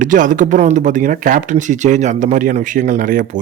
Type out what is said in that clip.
அதுக்கப்புறம் வந்து பார்த்தீங்கன்னா கேப்டன்சி சேஞ்ச் அந்த மாதிரியான விஷயங்கள் நிறைய போய்.